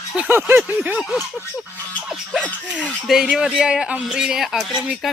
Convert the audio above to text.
ധൈര്യവതിയായ അമ്രീനെ ആക്രമിക്കാൻ.